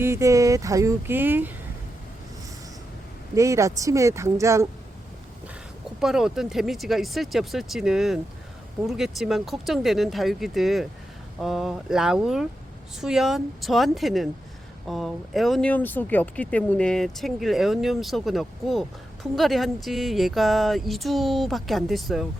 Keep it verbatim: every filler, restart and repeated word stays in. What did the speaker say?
이대 다육이 내일 아침에 당장 곧바로 어떤 데미지가 있을지 없을지는 모르겠지만 걱정되는 다육이들, 어, 라울, 수연, 저한테는 어, 에오니움 속이 없기 때문에 챙길 에오니움 속은 없고, 분갈이 한지 얘가 이 주밖에 안 됐어요.